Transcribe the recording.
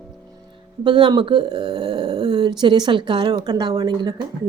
അപ്പോൾ ഇത് നമുക്ക് ചെറിയ സൽക്കാരമൊക്കെ ഉണ്ടാവുകയാണെങ്കിലൊക്കെ.